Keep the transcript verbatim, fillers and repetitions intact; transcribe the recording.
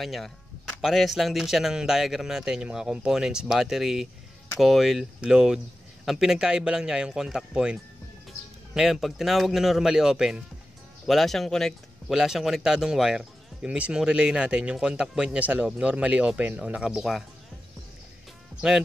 Kanya. Parehas lang din siya ng diagram natin, yung mga components, battery, coil, load. Ang pinagkaiba lang niya yung contact point. Ngayon, pag tinawag na normally open, wala siyang connect, wala siyang konektadong wire. Yung mismong relay natin, yung contact point niya sa loob, normally open o nakabuka. Ngayon,